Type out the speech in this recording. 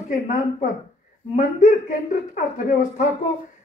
के नाम पर मंदिर केंद्रित अर्थव्यवस्था को।